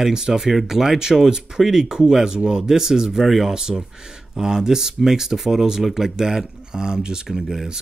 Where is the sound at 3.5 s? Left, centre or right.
Centre.